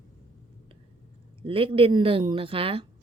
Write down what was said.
เลขเด่น1นะคะ